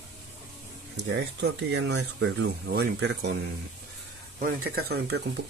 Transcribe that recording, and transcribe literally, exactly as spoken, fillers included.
Ya esto aquí ya no es super glue, lo voy a limpiar con... Bueno, en este caso voy a limpiar con un poquito.